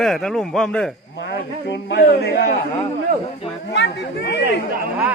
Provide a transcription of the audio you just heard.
เด้อ ตังลุ่มพร้อมเด้อ มาจนมาตัวนี้อ่ะ